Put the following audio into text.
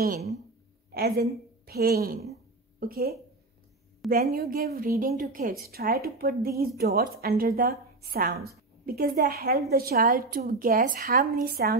As in pain, okay? When you give reading to kids, try to put these dots under the sounds because they help the child to guess how many sounds.